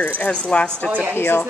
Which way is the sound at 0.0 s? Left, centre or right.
Left.